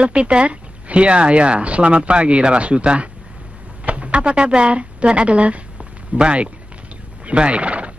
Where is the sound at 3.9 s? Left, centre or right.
Right.